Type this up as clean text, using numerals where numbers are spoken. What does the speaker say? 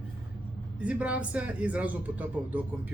Зібрався і зразу потопав до комп'ютера.